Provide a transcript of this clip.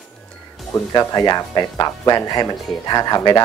คุณก็พยายามไปปรับแว่นให้มันเทถ้าทำไม่ได้